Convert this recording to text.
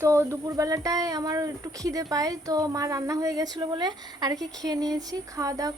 তো দুপুরবেলাটায় আমার একটু খিদে পায়, তো মা রান্না হয়ে গেছিলো বলে আর কি খেয়ে নিয়েছি। খাওয়া দাওয়া।